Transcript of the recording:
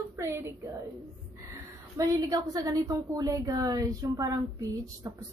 Pretty, guys. Mahilig ako sa ganitong kulay, guys. Yung parang peach, tapos